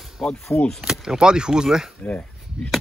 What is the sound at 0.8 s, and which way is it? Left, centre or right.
Speech, centre.